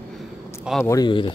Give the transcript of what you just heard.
아, 머리 왜 이래.